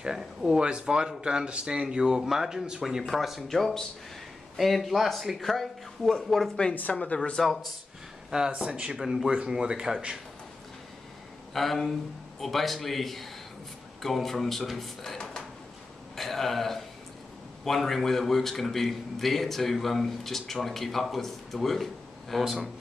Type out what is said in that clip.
Okay, always vital to understand your margins when you're pricing jobs. And lastly, Craig, what have been some of the results since you've been working with a coach? Well, basically, I've gone from sort of wondering whether work's going to be there to just trying to keep up with the work. Awesome.